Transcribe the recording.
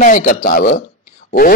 കർത്താവ്.